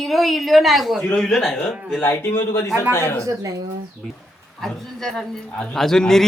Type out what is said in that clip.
Hero इलो नाही गो. Zero इलं नाही हं? ते लाईटीमुळे तुका दिसत नाही हं. माका दिसत नाही हो. अजून जरा. अजून निरी.